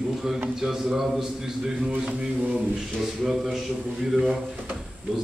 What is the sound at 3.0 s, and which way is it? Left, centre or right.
Mantra, centre.